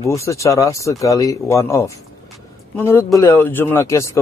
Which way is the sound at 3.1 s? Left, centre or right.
Centre.